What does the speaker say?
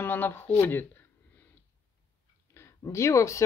Она входит. Дева вся.